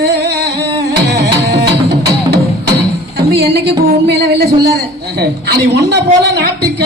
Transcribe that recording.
தம்பி என்னைக்கு உண்மையெல்லாம் வெளில சொல்லாத. அடி உன்ன போல நாட்டுக்கு.